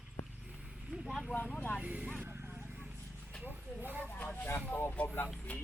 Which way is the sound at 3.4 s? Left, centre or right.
Right.